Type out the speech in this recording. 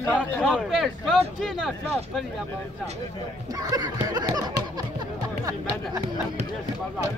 Sa 500 sad prljamo.